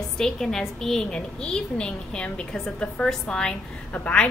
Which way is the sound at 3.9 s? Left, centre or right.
Left.